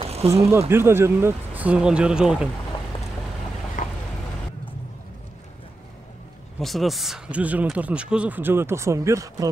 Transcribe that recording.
Кузовунда бир да жеринде сызылган жери жок экен. Мерседес 124 кузов, жылы 91.